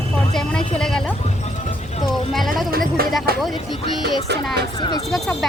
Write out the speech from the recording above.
পর্যায়ে মনে হয় চলে গেল। তো মেলাটা তোমাদের ঘুরিয়ে দেখাবো যে কী কী এসছে না এসছে। বেশিরভাগ সব।